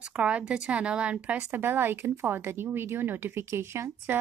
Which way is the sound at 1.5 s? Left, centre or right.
Right.